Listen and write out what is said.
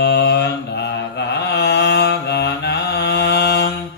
buddhasāsanaṃ.